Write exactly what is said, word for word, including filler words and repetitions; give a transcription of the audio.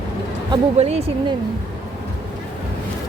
เอาบลูเบอร์รี่ชิ้นหนึ่ง